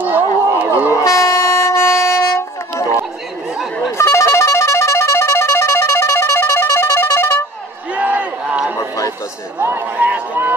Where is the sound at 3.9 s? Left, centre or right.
Left.